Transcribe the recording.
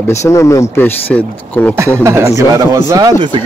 Esse não é o mesmo peixe que você colocou no Aquilo era rosado, esse aqui.